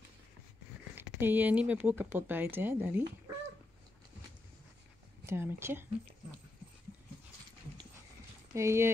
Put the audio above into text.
Hey, niet mijn broek kapot bijten, hè, Daddy? Dametje. Hey,